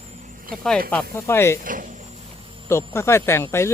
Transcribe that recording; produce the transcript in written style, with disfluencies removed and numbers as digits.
ค่อยๆปรับค่อยๆตบค่อยๆแต่งไป